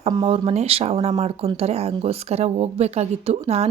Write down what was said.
ಅಮ್ಮವ್ರ ಮನೆ ಶ್ರಾವಣ ಮಾಡ್ಕೊತಾರೆ, ಹಂಗೋಸ್ಕರ ಹೋಗ್ಬೇಕಾಗಿತ್ತು. ನಾನು.